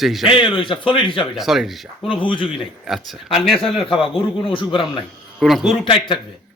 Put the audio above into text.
হিসাব। এই হলো হিসাব, সলিড হিসাব এটা। সলিড হিসাব। কোনো ভুগিচুগি নাই। আচ্ছা। আর ন্যাচারাল খাওয়া, গরু কোনো অসুখ ব্যারাম নাই, গরু টাইট থাকবে।